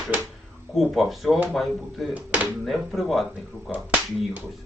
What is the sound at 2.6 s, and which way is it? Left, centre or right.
Speech, centre.